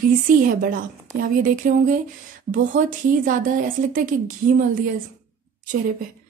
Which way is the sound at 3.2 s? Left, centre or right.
Right.